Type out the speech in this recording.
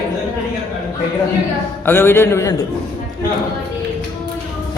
Okay, video ഉണ്ട്, video ഉണ്ട്.